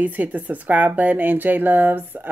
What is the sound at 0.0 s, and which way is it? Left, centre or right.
Speech, right.